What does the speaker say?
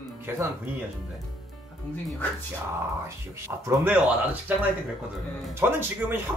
계산은 본인이 하셨네. 아, 동생이었거든요. 야, 역시. 아, 부럽네요. 아, 나도 직장 다닐 때 그랬거든. 네. 저는 지금은 형.